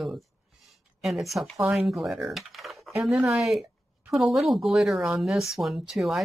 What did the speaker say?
And it's a fine glitter. And then I put a little glitter on this one too. I